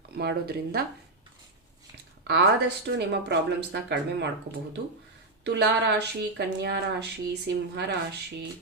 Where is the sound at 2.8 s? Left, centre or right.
Right.